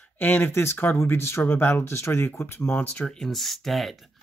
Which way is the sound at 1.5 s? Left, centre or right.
Left.